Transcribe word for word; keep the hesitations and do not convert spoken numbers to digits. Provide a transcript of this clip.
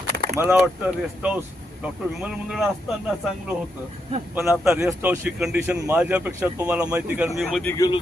मला वाटतं rest house doctor Vimal Mundada असताना चांगलं होतं, पण आता रेस्ट हाऊसची कंडिशन माझ्यापेक्षा तुम्हाला माहिती, कारण मी मध्ये गेलो.